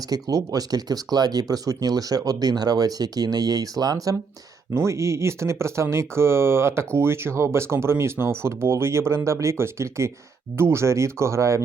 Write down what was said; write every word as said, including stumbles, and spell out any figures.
Клуб, оскільки в складі присутній лише один гравець, який не є ісландцем. Ну і істинний представник е, атакуючого безкомпромісного футболу є Брендаблік, оскільки дуже рідко грає в